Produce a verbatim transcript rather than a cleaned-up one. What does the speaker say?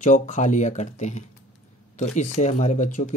चौक खा लिया करते हैं। तो इससे हमारे बच्चों की।